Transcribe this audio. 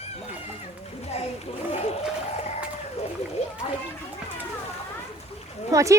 หัวที่